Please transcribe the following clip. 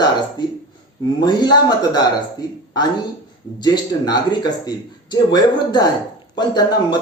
असतील, महिला मतदार असतील आणि ज्येष्ठ नागरिक असतील, जे वयोवृद्ध आहेत पण त्यांना.